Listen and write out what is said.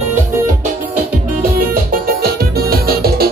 (no speech)